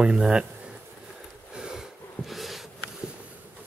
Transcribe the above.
That.